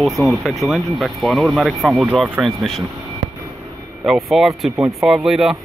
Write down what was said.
Four-cylinder petrol engine backed by an automatic front-wheel drive transmission. L5 2.5 litre.